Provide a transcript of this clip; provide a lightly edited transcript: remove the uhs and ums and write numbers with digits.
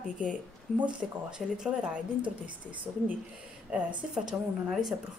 Che molte cose le troverai dentro te stesso, quindi se facciamo un'analisi approfondita.